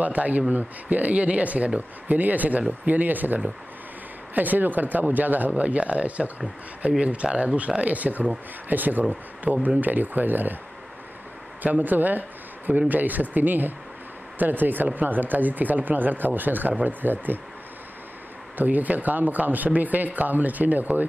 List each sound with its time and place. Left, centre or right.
0.0 s speech: right
5.6 s speech: right
11.6 s speech: right
18.6 s speech: right